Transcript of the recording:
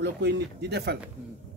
La koy nit di defal.